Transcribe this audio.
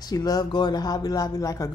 She loved going to Hobby Lobby like her.